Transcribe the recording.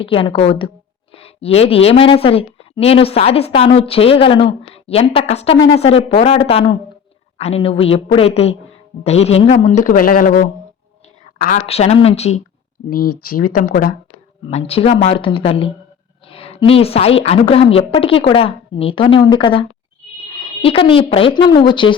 అనుకోవద్దు. ఏది ఏమైనా సరే నేను సాధిస్తాను, చేయగలను, ఎంత కష్టమైనా సరే పోరాడుతాను అని నువ్వు ఎప్పుడైతే ధైర్యంగా ముందుకు వెళ్ళగలవో ఆ క్షణం నుంచి నీ జీవితం కూడా మంచిగా మారుతుంది తల్లి. నీ సాయి అనుగ్రహం ఎప్పటికీ కూడా నీతోనే ఉంది కదా. ఇక నీ ప్రయత్నం నువ్వు చేస్తూ.